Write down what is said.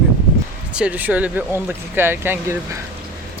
İçeri şöyle bir 10 dakika erken girip.